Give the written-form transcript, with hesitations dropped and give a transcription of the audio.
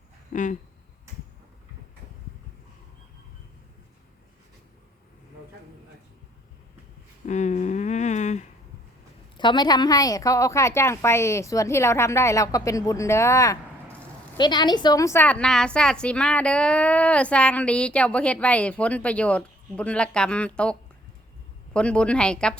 เราช่างมืออาชีพ เขาไม่ทำให้ เขาเอาค่าจ้างไป ส่วนที่เราทำได้เราก็เป็นบุญเด้อ เป็นอานิสงส์ชาติหน้าชาติสิมาเด้อ สร้างดีเจ้าบ่เฮ็ดไว้ ผลประโยชน์บุญกรรมตก ผลบุญให้กับ